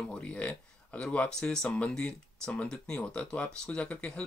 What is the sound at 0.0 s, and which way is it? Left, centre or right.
Speech, centre.